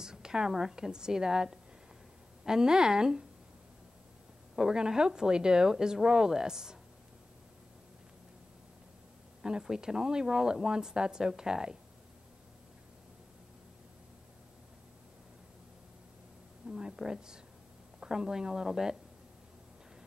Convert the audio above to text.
Camera can see that. And then what we're going to hopefully do is roll this. And if we can only roll it once, that's okay. And my bread's crumbling a little bit.